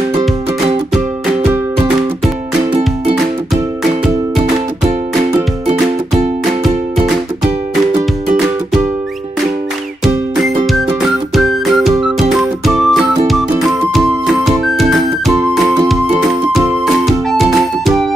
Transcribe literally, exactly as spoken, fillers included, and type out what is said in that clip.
(no speech)